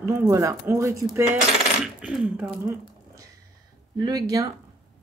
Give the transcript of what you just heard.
Donc voilà, on récupère pardon, le gain.